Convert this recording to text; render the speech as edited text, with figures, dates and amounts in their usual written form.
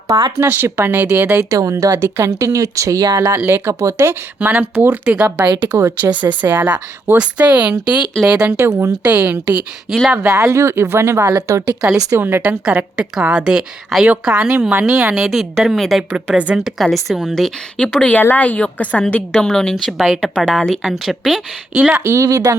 Partnership అనేది ఏదైతే ఉందో అది కంటిన్యూ చేయాలా, లేకపోతే మనం పూర్తిగా బయటకు వచ్చేసేసేయాలా, వస్తే ఏంటి లేదంటే ఉంటే ఏంటి, ఇలా వాల్యూ ఇవ్వని వాళ్ళతోటి కలిసి ఉండటం కరెక్ట్ కాదే అయ్యో. కానీ మనీ అనేది ఇద్దరి మీద ఇప్పుడు ప్రజెంట్ కలిసి ఉంది, ఇప్పుడు ఎలా ఈ యొక్క సందిగ్ధంలో నుంచి బయటపడాలి అని చెప్పి ఇలా ఈ విధంగా.